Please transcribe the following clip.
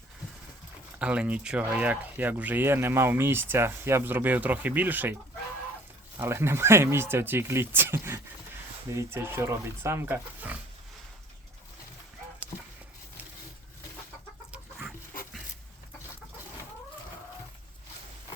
Але нічого, як вже є, нема місця. Я б зробив трохи більший, але немає місця в цій клітці. Дивіться, що робить самка.